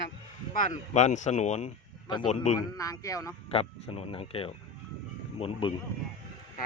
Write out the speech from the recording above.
บ้าน บ้านสนวนตำบลบึง นางแก้วเนาะ ครับสนวนนางแก้วตำบลบึง